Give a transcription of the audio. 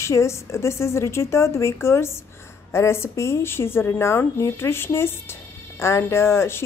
This is Rujuta Diwekar's recipe. She's a renowned nutritionist and she